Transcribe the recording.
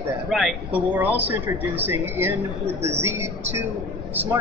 That. Right. But what we're also introducing in with the Z2 Smart.